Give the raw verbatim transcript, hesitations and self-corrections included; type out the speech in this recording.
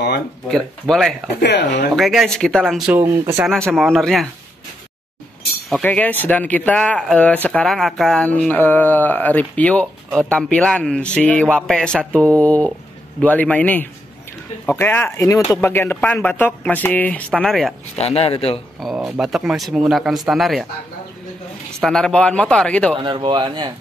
Kira- Boleh. Oke. Oke guys, kita langsung ke sana sama ownernya. Oke guys, dan kita eh, sekarang akan eh, review eh, tampilan si W P seratus dua puluh lima ini. Oke, A, ini untuk bagian depan batok masih standar ya? Standar itu. Oh, batok masih menggunakan standar ya? Standar bawaan motor gitu. Standar bawaannya.